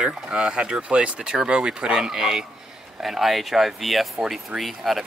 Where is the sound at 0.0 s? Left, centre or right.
Centre.